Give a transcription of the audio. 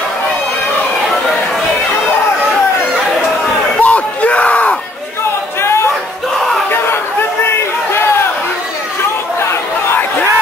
Fuck yeah!